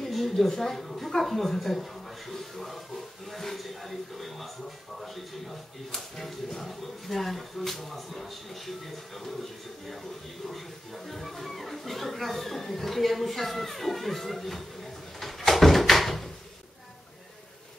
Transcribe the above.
Не идешь, а? Ну как можно так? Да. Пусть только раз стукнет, а то я ему сейчас вот стукну.